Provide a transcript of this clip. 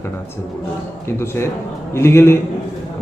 Card আছে already, কিন্তু সে illegally.